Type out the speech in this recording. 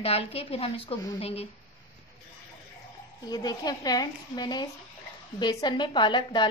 डाल के फिर हम इसको गूंदेंगे। ये देखें फ्रेंड्स, मैंने इस बेसन में पालक डाल।